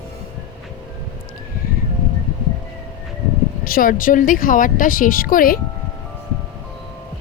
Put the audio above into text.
চটজলদি খাবারটা শেষ করে।